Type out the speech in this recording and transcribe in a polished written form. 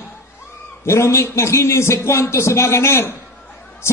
Pero imagínense cuánto se va a ganar.